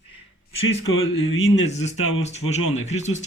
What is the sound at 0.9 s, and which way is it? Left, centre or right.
Speech, left.